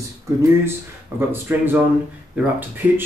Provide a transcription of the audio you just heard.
Good news, I've got the strings on, they're up to pitch.